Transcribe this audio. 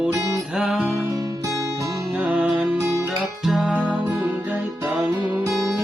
ริมทาง ทำงานรับจ้างได้ตังค์